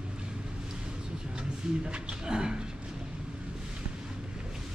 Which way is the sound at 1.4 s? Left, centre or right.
Right.